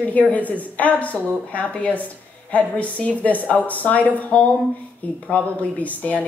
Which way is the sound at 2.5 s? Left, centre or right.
Left.